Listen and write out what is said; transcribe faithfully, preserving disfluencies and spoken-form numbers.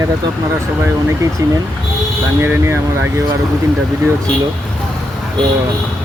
এটা তো আপনারা সবাই অনেকেই চিনেন। লামিয়ারে নিয়ে আমার আগেও আরও দু তিনটা ভিডিও ছিল। তো।